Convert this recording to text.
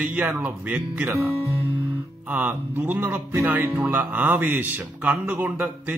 ചെയ്യാനുള്ള വ്യഗ്രത, ആ ദുർനടപ്പിനായിട്ടുള്ള ആവേശം, കണ്ണുകൊണ്ട്.